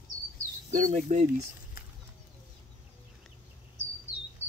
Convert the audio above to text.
Better make babies.